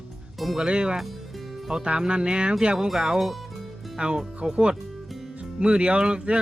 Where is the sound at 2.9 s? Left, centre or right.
Centre.